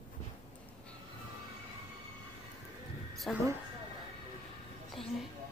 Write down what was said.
So then.